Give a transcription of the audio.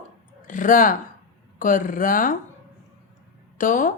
ర కొర్ర, తో.